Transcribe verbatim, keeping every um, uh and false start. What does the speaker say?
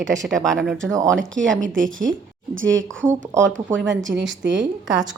এটা সেটা বানানোর জন্য। অনেকেই আমি দেখি যে খুব অল্প পরিমাণ জিনিস দিয়েই কাজ।